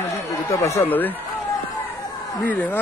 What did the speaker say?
Lo que está pasando, ¿ve? Miren.